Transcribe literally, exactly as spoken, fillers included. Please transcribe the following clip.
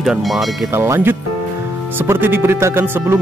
Dan mari kita lanjut. Seperti diberitakan sebelumnya.